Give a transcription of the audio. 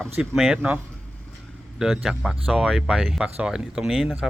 30 เมตรเนาะ เดินจากปากซอยไปปากซอยนี่ตรงนี้นะครับ